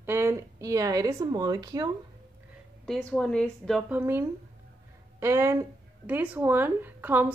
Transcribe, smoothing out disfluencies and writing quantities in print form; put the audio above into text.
And yeah, it is a molecule. This one is dopamine, and this one comes